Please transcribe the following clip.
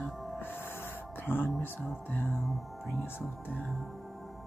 Calm yourself down. Bring yourself down.